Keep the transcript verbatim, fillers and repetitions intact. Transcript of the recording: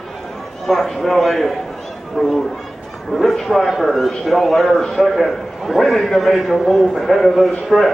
Fox Valley to Rich Rocker still there second, waiting to make a move ahead of the stretch.